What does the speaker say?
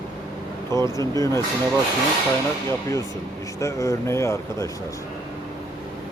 Torcun düğmesine basıyorsun, kaynak yapıyorsun. İşte örneği arkadaşlar.